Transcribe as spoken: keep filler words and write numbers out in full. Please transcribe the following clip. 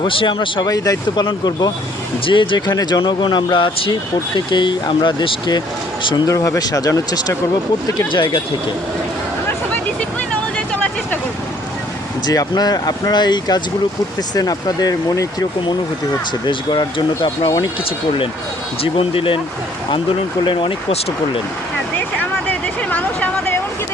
অবশ্যই আমরা সবাই দায়িত্ব পালন করব। যে যেখানে জনগণ আমরা আছি, প্রত্যেকেই আমরা দেশকে সুন্দরভাবে সাজানোর চেষ্টা করব প্রত্যেকের জায়গা থেকে। আমরা সবাই ডিসিপ্লিন অনুযায়ী চলার চেষ্টা করব। যে আপনার আপনারা এই কাজগুলো করতেছেন, আপনাদের মনে কীরকম অনুভূতি হচ্ছে? দেশ গড়ার জন্য তো আপনারা অনেক কিছু করলেন, জীবন দিলেন, আন্দোলন করলেন, অনেক কষ্ট করলেন। হ্যাঁ, দেশ আমাদের দেশের মানুষ আমাদের, এমনকি।